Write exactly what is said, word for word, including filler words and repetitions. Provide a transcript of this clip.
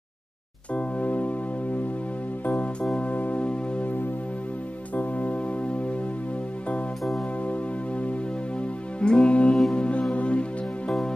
Midnight.